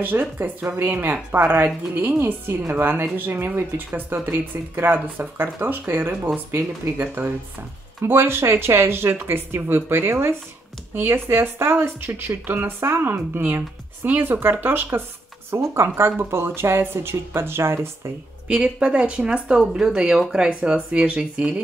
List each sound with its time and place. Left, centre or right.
0.0 s speech: right
18.5 s speech: centre